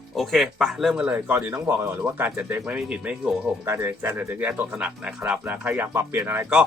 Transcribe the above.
โอเคไปเริ่มกันเลยก่อนอื่นต้องบอกก่อนเลยว่าการจัด deck ไม่มีผิดไม่ถูกผมการจัด deck แยกตัวถนัดนะครับนะใครอยากปรับเปลี่ยนอะไรก็